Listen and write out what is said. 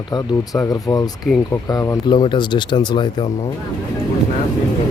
దూద్సాగర్ ఫాల్స్కి ఇంకొక 1 కిలోమీటర్స్ డిస్టెన్స్లో అయితే ఉన్నాం.